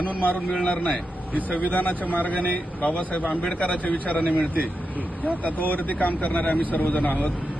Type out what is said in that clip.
हाणून मारून मिळणार नाही. ही संविधानाच्या मार्गाने, बाबासाहेब आंबेडकरांच्या विचाराने मिळते. या तत्वावरती काम करणारे आम्ही सर्वजण आहोत.